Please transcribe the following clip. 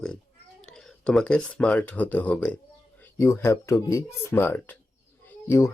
তোমাকে স্মার্ট হতে হবে। You have to be smart. You.